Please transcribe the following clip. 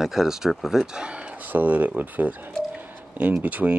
I cut a strip of it so that it would fit in between.